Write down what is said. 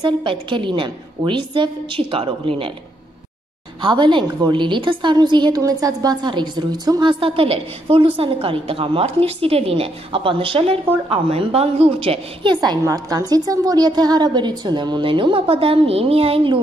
Էլ պետք է լինեմ, ուրիշ ձև չի կարող լինել։ Հավելենք, որ Լիլիթը Star News-ի հետ ունեցած բացառիկ զրույցում հաստատել էր, որ լուսանկարի տղամարդն իր սիրելին է, ապա նշել էր, որ ամեն բան լուրջ է։ Ես այն մարդկանցից եմ, որ եթե հարաբերություն եմ ունենում, ապա դա միմիայն լուրջ։